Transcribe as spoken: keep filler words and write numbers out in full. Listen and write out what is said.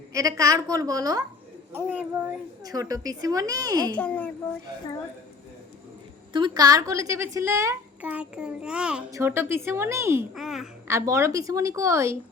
এটা কার কোল বলো? ছোট পিসিমণি। তুমি কার কোলে চেপেছিলে? ছোট পিসিমণি। আর বড় পিসিমণি কই?